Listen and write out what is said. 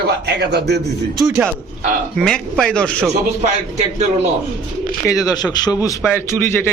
1000 দিয়ে দিছি। চুইঠাল। হ্যাঁ। ম্যাকপাই দর্শক। সবুজ পায়ের ট্যাকটেল নর। এই যে দর্শক, সবুজ পায়ের চুরি যেটা।